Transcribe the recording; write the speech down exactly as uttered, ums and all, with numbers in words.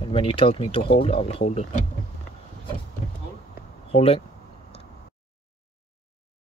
And when he tells me to hold, I'll hold it. Holding.